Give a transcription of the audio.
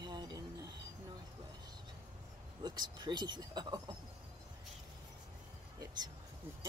Had in the Northwest. Looks pretty though. It's